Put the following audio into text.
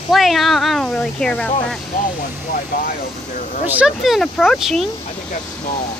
Plane, I don't really care about that. I saw a small one fly by over there earlier. There's something approaching. I think that's small.